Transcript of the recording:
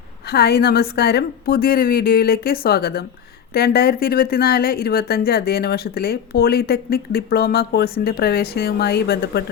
Hi, നമസ്കാരം. പുതിയൊരു വീഡിയോയിലേക്ക് സ്വാഗതം. 2024-25 അധ്യയന വർഷത്തിലെ പോളിടെക്നിക് ഡിപ്ലോമ കോഴ്സിന്റെ പ്രവേശനവുമായി ബന്ധപ്പെട്ട്.